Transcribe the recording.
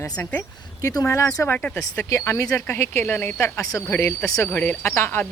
सांगते की तुम्हाला असं वाटत असतं की आम्ही जर का हे केलं नाही तर असं घडेल, तसं घडेल. आता.